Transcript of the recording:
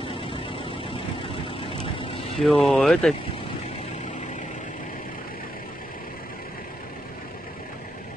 Все, это.